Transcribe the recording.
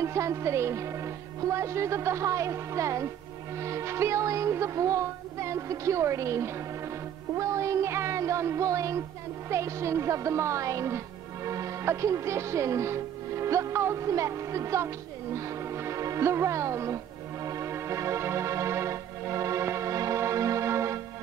Intensity, pleasures of the highest sense, feelings of warmth and security, willing and unwilling sensations of the mind, a condition, the ultimate seduction, the realm.